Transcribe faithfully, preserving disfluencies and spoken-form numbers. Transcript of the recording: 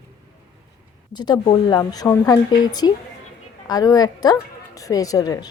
যেটা বললাম, সন্ধান পেয়েছি আরও একটা ট্রেজারের।